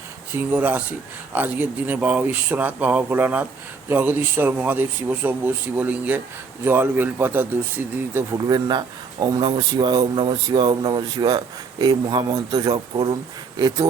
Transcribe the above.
সিংহ রাশি, আজকের দিনে বাবা বিশ্বনাথ, বাবা ভোলানাথ, জগদীশ্বর মহাদেব শিবশম্ভু শিবলিঙ্গে জল বেলপাতা দুঃসিদ্ধি দিতে ভুলবেন না। ওম নমঃ শিবায়, ওম নমঃ শিবায়, ওম নমঃ শিবায় এই মহামন্ত্র জপ করুন। এতেও।